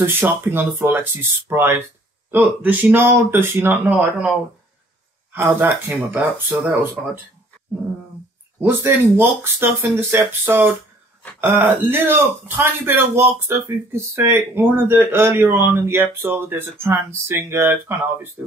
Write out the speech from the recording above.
Shopping on the floor like she's surprised. Oh, does she know? Does she not know? I don't know how that came about, so that was odd. Was there any woke stuff in this episode? Little tiny bit of woke stuff, you could say. One of the earlier on in the episode, there's a trans singer. It's kind of obvious.